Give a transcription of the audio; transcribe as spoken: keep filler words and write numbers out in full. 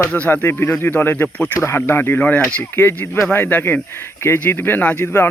সাথে বিরোধী দলের যে প্রচুর হাড্ডাহাড্ডি লড়াই আছে, কে জিতবে ভাই দেখেন, কে জিতবে না জিতবে।